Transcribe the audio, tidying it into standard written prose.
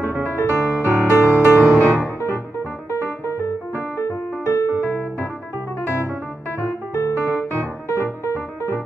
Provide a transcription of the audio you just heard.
(no speech)